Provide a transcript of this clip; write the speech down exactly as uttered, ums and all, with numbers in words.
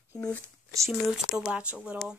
He moved, she moved the latch a little.